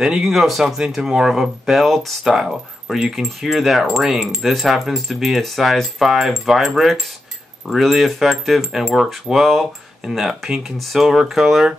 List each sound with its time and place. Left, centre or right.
0.0 s speech: centre